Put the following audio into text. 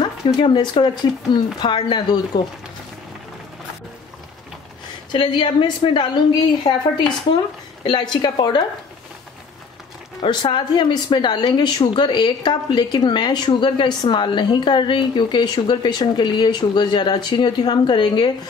क्योंकि हमने इसको अच्छी फाड़ना है दूध को। चलिए जी, अब मैं इसमें डालूंगी half a teaspoon इलायची का पाउडर और साथ ही हम इसमें डालेंगे शुगर 1 कप। लेकिन मैं शुगर का इस्तेमाल नहीं कर रही क्योंकि शुगर पेशेंट के लिए शुगर ज़्यादा अच्छी नहीं होती। हम करेंगे।